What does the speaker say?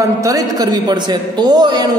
રૂપાંતરિત કરવી પડશે, તો એનું.